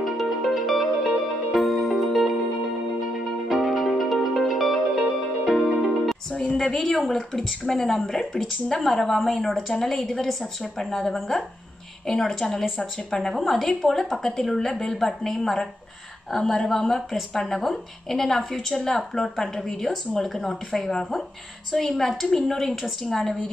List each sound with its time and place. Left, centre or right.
0.0 s music: centre
3.4 s music: centre
6.5 s a woman's voice: centre